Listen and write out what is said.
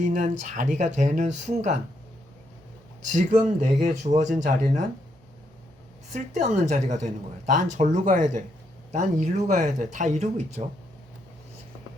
자리가 되는 순간 지금 내게 주어진 자리는 쓸데없는 자리가 되는 거예요. 난 절로 가야 돼. 난 일로 가야 돼. 다 이러고 있죠.